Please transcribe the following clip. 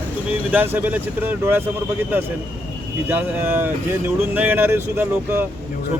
तुम्ही विधानसभेला चित्र डोळ्यासमोर बघितलं असेल की जे निवडून न येणारे सुद्धा लोक.